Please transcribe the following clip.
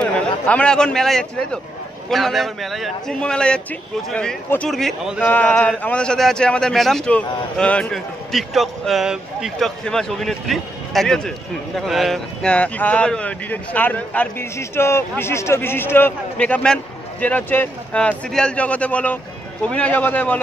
আমরা এখন মেলায় যাচ্ছি, তাই তো? কোন মেলায়? কুম্ভ মেলায় যাচ্ছি। প্রচুর ভিড়। প্রচুর ভিড়। আর আমাদের সাথে আছে আমাদের madam, TikTok famous অভিনেত্রী, ঠিক আছে? আর বিশিষ্ট বিশিষ্ট বিশিষ্ট মেকআপ ম্যান, যেটা হচ্ছে সিরিয়াল জগতে বলো, অভিনয় জগতে বলো।